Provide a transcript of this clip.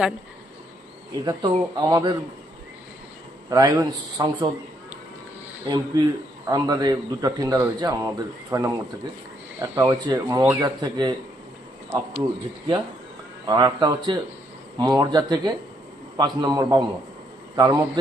এটা তো আমাদের রায়গঞ্জ সাংসদ এমপির আন্ডারে দুটো টেন্ডার হয়েছে আমাদের 6 নম্বর থেকে। একটা হচ্ছে মরজা থেকে আপ টু ঝিটকিয়া, আর একটা হচ্ছে মরজা থেকে 5 নম্বর বামুয়া। তার মধ্যে।